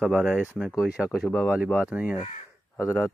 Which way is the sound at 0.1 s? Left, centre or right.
Right.